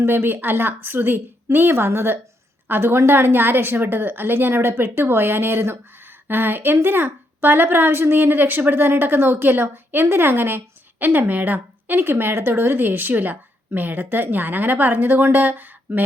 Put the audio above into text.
Baby, അല്ല ശ്രുതി, നീ വന്നത് അതുകൊണ്ടാണ് ഞാൻ രക്ഷപ്പെട്ടത്, അല്ലെ ഞാൻ അവിടെ പെട്ടുപോയാനായിരുന്നു. എന്തിനാ പല പ്രാവശ്യം നീ എന്നെ രക്ഷപ്പെടുത്താനായിട്ടൊക്കെ നോക്കിയല്ലോ, എന്തിനാ അങ്ങനെ? എന്റെ മേഡം, എനിക്ക് മേഡത്തോട് ഒരു ദേഷ്യമില്ല. മേഡത്ത് ഞാനങ്ങനെ പറഞ്ഞതുകൊണ്ട്.